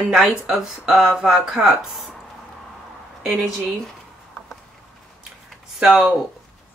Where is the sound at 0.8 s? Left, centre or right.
Centre.